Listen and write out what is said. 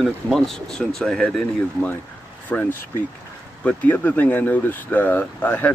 Months since I had any of my friends speak. But the other thing I noticed, I had